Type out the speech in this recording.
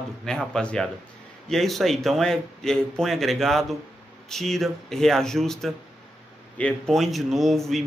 Né, rapaziada? E é isso aí. Então põe agregado, tira, reajusta, põe de novo e